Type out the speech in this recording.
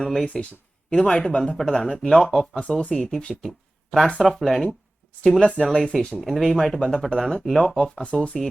Generalisation ഇതുമായിട്ട് ബന്ധപ്പെട്ടതാണ് law of associative shifting. Transfer of learning, stimulus generalization എന്നിവയുമായിട്ട് ബന്ധപ്പെട്ടതാണ് law of associative.